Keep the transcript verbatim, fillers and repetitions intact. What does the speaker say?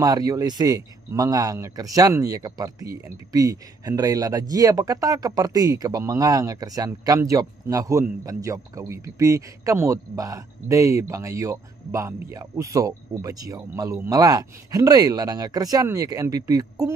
Mario lese manga ngakershan ye ke parti N P P. Henry lada jia bakata ke parti ke ba manga ngakershan kam job ngahun ban job ke W P P kamut ba dei bangayo bam ya uso ubajiau malu mala. Henry lada ngakershan ye ke N P P kum.